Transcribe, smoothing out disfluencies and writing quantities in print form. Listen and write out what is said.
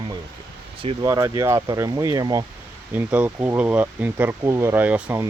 Мивки. Ці два радіатори миємо, інтеркулера і основне.